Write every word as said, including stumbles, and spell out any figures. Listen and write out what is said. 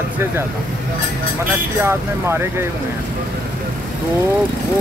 से ज़्यादा मनशियात में मारे गए हुए हैं। तो वो।